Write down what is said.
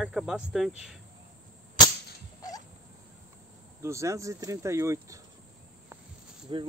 Marca bastante. 238.